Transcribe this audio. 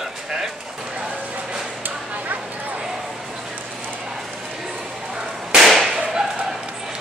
The heck?